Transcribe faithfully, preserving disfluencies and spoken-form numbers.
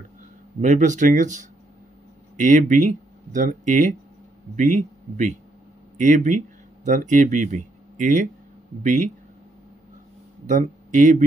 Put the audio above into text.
Maybe string is A B, then A B B, A B, then A B B, A B, then A B.